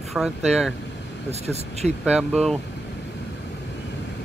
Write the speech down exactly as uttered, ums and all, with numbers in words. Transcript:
Front there is just cheap bamboo.